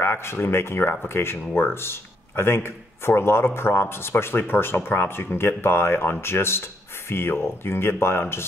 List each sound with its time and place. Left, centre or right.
0.0 s speech: left